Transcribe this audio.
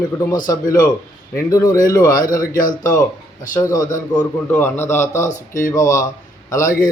మీ కుటుంబ సభ్యులు నిండు నూరేళ్ళు ఆయురారోగ్యాలతో అశ్వత వద్దని కోరుకుంటూ అన్నదాత సుఖీభవ. అలాగే.